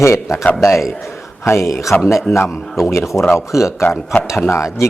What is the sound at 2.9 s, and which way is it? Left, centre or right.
Speech, left.